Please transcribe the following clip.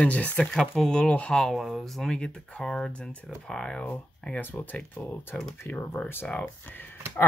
And just a couple little hollows. Let me get the cards into the pile. I guess we'll take the little Togepi reverse out. All